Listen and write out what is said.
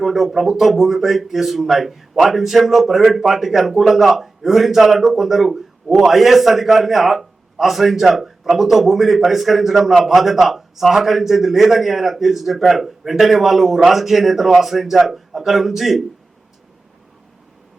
ప్రభుత్వ భూమిపై కేసులున్నాయి. వాటి విషయంలో ప్రైవేట్ పార్టీకి అనుకూలంగా వ్యవహరించాలంటూ కొందరు ఓ ఐఏఎస్ అధికారిని ఆశ్రయించారు. ప్రభుత్వ భూమిని పరిష్కరించడం నా బాధ్యత, సహకరించేది లేదని ఆయన తేల్చి చెప్పారు. వెంటనే వాళ్ళు రాజకీయ నేతను ఆశ్రయించారు. అక్కడ నుంచి